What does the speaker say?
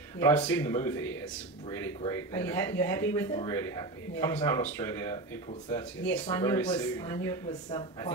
But I've seen the movie. It's really great. Are you happy with it? Really happy. It comes out in Australia April 30th. Yes, I knew it was. I